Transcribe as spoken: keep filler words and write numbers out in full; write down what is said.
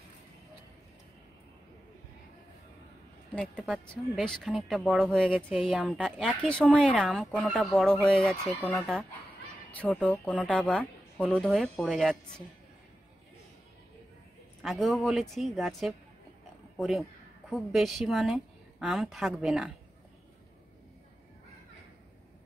দেখতে পাচ্ছ বেশ খানিকটা বড় হয়ে গেছে এই আমটা। একই সময়ের আম, কোনোটা বড় হয়ে গেছে, কোনোটা ছোট, কোনোটা বা হলুদ হয়ে পড়ে যাচ্ছে। আগেও বলেছি গাছে খুব বেশি মানে আম থাকবে না।